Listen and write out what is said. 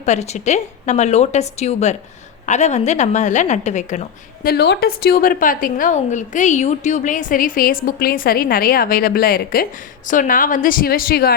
பறிச்சுட்டு நம்ம lotus tuber அதை வந்து நம்ம அதில் நட்டு வைக்கணும். இந்த லோட்டஸ் டியூபர் பார்த்திங்கன்னா உங்களுக்கு யூடியூப்லேயும் சரி ஃபேஸ்புக்லேயும் சரி நிறைய அவைலபிளாக இருக்குது. ஸோ நான் வந்து சிவஸ்ரீ.